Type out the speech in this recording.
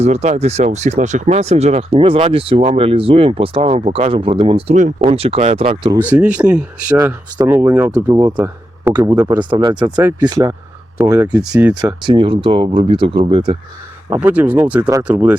Звертайтеся у всіх наших месенджерах, і ми з радістю вам реалізуємо, поставимо, покажемо, продемонструємо. Он чекає трактор гусеничний, ще встановлення автопілота, поки буде переставлятися цей після того, як відсіється, сіній ґрунтовий обробіток робити. А потім знов цей трактор буде.